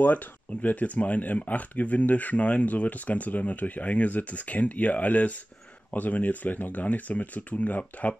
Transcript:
Und werde jetzt mal ein M8 Gewinde schneiden. So wird das Ganze dann natürlich eingesetzt. Das kennt ihr alles, außer wenn ihr jetzt vielleicht noch gar nichts damit zu tun gehabt habt.